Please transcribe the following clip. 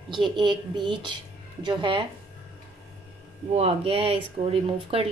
ये एक बीज जो है वो आ गया है, इसको रिमूव कर।